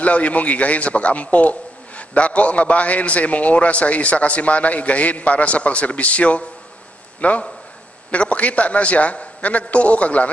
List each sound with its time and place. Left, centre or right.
0.0 s a man's voice: left